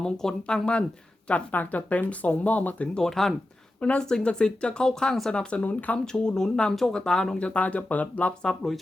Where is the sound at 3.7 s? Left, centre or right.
Left.